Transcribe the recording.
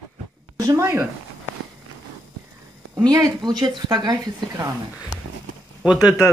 Нажимаю. У меня это получается фотография с экрана. Вот это.